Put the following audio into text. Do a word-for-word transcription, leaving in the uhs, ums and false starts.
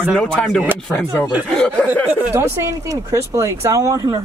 No time to win friends over. Don't say anything to Chris Blake, because I don't want him to